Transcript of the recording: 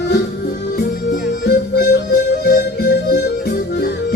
(no speech)